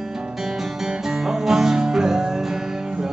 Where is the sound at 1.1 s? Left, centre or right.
Centre.